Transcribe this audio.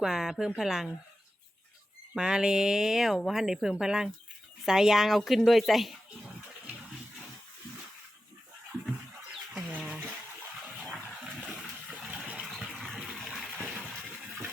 กว่าเพิ่มพลัง มาแล้วว่าหันได้เพิ่มพลัง สายยางเอาขึ้นด้วยใจ